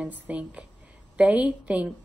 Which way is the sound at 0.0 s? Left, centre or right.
Centre.